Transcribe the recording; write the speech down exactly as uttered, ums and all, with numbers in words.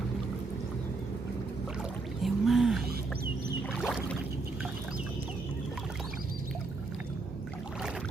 เร็วมาก